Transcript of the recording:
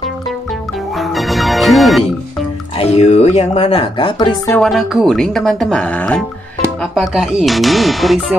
Kuning. Ayo, yang manakah perisai warna kuning teman-teman? Apakah ini perisai